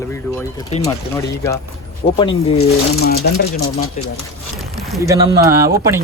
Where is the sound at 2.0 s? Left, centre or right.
Left.